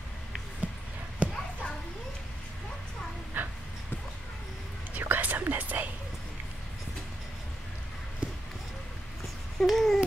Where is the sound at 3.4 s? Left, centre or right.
Right.